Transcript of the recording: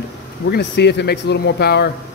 We're gonna see if it makes a little more power.